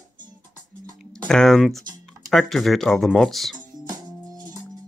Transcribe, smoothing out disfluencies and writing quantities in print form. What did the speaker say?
And activate all the mods.